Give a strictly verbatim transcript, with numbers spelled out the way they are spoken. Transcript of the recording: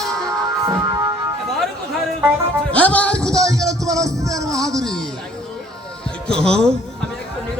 এবার কোথায় রইল? এবার কোথায় গেল তোমার অস্ত্রের বাহাদুরি? তো আমি একটু।